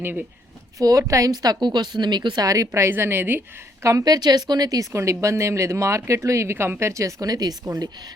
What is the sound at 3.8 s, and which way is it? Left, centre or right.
Speech, right.